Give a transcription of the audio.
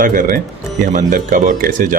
कर रहे हैं कि हम अंदर कब और कैसे जा।